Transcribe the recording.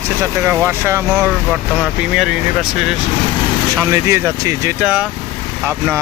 চট্টগ্রাম ওয়াসা মোড় বর্তমান প্রিমিয়ার ইউনিভার্সিটির সামনে দিয়ে যাচ্ছি, যেটা আপনার।